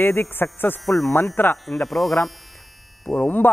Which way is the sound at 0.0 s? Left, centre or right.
Left.